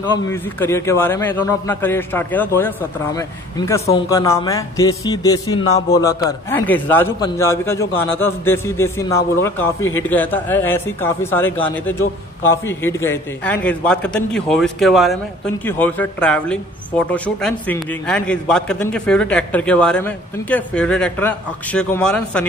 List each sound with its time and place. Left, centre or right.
0.1 s a man's voice: centre
9.8 s a man's voice: left
10.0 s a man's voice: centre